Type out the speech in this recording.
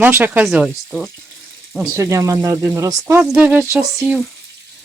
Наше хазяйство. Ось сьогодні в мене один розклад 9 часів.